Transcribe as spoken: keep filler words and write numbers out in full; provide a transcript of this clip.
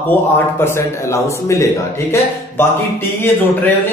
आपको आठ percent allowance मिलेगा, ठीक है। बाकी टीए जो ट्रेवलिंग।